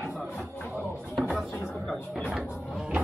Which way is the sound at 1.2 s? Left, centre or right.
Centre.